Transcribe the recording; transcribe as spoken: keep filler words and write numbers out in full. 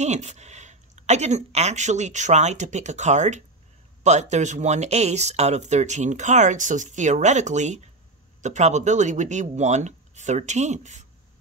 I didn't actually try to pick a card, but there's one ace out of thirteen cards, so theoretically, the probability would be one thirteenth.